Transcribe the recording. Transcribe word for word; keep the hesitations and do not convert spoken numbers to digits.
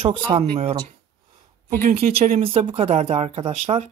Çok sanmıyorum. Bugünkü içeriğimiz de bu kadardı arkadaşlar.